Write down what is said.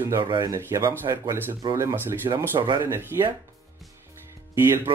De ahorrar energía. Vamos a ver cuál es el problema. Seleccionamos ahorrar energía y el